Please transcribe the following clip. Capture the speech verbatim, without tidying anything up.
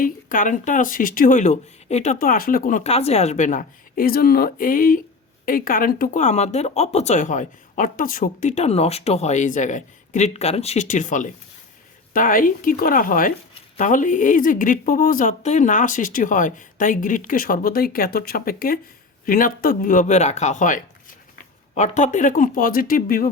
কারেন্টটা সৃষ্টি হইল, এটা তো আসলে কোনো কাজে আসবে না। এই জন্য এই এই কারেন্টটুকু আমাদের অপচয় হয়, অর্থাৎ শক্তিটা নষ্ট হয় এই জায়গায় গ্রিড কারেন্ট সৃষ্টির ফলে। তাই কি করা হয় তাহলে, এই যে গ্রিড প্রবাহ যাতে না সৃষ্টি হয়, তাই গ্রিডকে সর্বদাই ক্যাথোড সাপেক্ষে ঋণাত্মক বিভবে রাখা হয়, অর্থাৎ এরকম পজিটিভ বিভব।